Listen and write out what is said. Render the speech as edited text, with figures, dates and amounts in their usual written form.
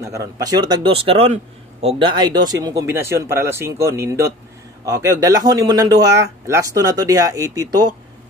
Na karon. Pasure tag dos karon og naay dos imong kombinasyon para alas 5 nindot. Okay, og dalahon nimo nang duha, last na to diha 82.